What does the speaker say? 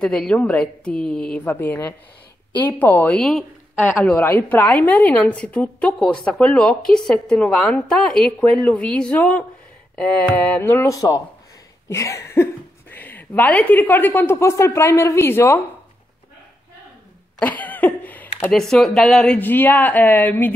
Degli ombretti va bene. E poi, allora, il primer innanzitutto costa quello occhi 7,90 e quello viso non lo so. Vale, ti ricordi quanto costa il primer viso? Adesso dalla regia mi